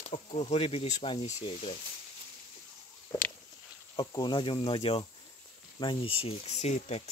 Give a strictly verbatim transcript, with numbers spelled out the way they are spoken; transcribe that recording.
Akkor horribilis mennyiség lesz. Akkor nagyon nagy a mennyiség, szépek.